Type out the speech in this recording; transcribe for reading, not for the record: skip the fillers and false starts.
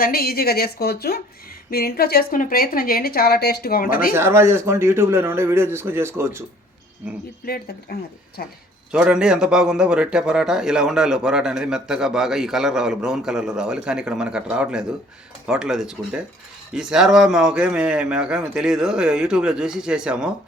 అండి, ఈజీగా చేసుకోవచ్చు. మీరు ఇంట్లో చేసుకునే ప్రయత్నం చేయండి, చాలా టేస్ట్గా ఉంటుంది. మనం శార్వా చేసుకుంటే యూట్యూబ్లో ఉండే వీడియో చూసుకొని చేసుకోవచ్చు. ఈ ప్లేట్ దగ్గర అది చాలు. చూడండి ఎంత బాగుందో రొట్టె పరోటా. ఇలా ఉండాలి పరోటా అనేది, మెత్తగా బాగా ఈ కలర్ రావాలి, బ్రౌన్ కలర్లో రావాలి. కానీ ఇక్కడ మనకు అట్లా రావట్లేదు హోటల్లో తెచ్చుకుంటే. ఈ శార్వా మాకేమి తెలియదు, యూట్యూబ్లో చూసి చేసాము.